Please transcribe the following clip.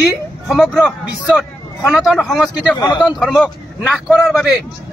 সমগ্ৰ বিশ্বত সনাতন সংস্কৃতি, সনাতন ধৰ্মক নাশ কৰাৰ বাবে।